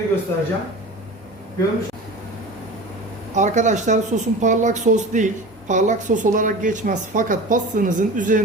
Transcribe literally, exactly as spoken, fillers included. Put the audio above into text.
Göstereceğim. Görmüş. Arkadaşlar, sosun parlak sos değil. Parlak sos olarak geçmez. Fakat pastanızın üzerine